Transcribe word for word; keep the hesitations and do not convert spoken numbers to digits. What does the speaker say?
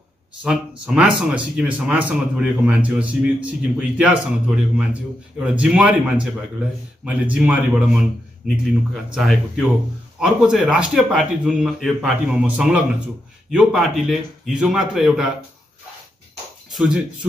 समाजसँग, सिक्किमे समाजसँग जोडिएको मान्छे हो, सिक्किमको इतिहाससँग जोडिएको मान्छे हो, एउटा जिम्मेवारी मान्छे भएकोले मैले जिम्मेवारीबाट म निक्लिनु चाहेको त्यो हो। अर्को चाहिँ राष्ट्रिय पार्टी जुन यो पार्टीमा म संलग्न छु, यो पार्टीले हिजो मात्र एउटा सुजी।